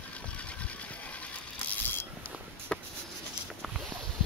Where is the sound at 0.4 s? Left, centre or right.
Left.